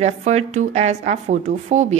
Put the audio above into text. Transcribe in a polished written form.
Referred to as a photophobia.